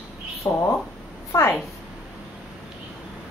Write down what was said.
4, 5.